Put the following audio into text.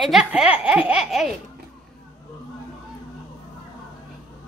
لا.